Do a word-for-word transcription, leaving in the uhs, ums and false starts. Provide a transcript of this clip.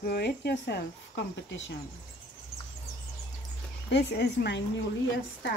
Grow It Yourself competition. This is my newly established.